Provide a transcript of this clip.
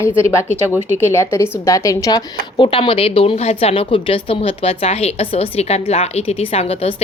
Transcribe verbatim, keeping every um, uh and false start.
जरी बाकीच्या गोष्टी केल्या तरीसुद्धा त्यांच्या पोटामध्ये दोन घास जाणं खूप जास्त महत्त्वाचं आहे, असं श्रीकांतला इथे ती सांगत असते.